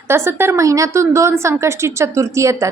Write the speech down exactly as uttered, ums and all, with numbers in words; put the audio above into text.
तसं तर महिन्यातून दोन संकष्टी चतुर्थी येतात.